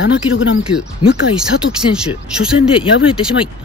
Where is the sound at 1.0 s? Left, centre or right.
Left.